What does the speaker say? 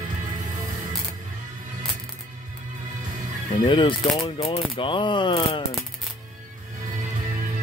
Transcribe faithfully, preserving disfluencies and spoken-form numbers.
And it is going, going, gone.